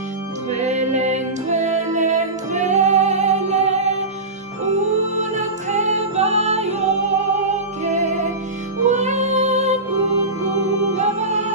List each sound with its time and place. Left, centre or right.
0.5 s music: right
5.3 s music: right
11.0 s music: right